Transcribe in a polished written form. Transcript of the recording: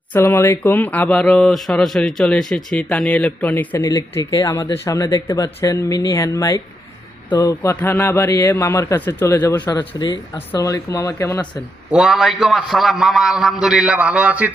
আসসালামু আলাইকুম, আবারও সরাসরি চলে এসেছি তানিয়া ইলেকট্রনিক্স অ্যান্ড ইলেকট্রিকে। আমাদের সামনে দেখতে পাচ্ছেন mini hand mic. তো কথা না বাড়িয়ে মামার কাছে চলে যাব সরাসরি। আসসালামু আলাইকুম মামা, কেমন আছেন? ওয়ালাইকুম আসসালাম মামা, আলহামদুলিল্লাহ ভালো আছি।